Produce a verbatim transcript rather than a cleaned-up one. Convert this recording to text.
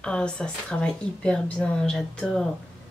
Oh, ça se travaille hyper bien, j'adore.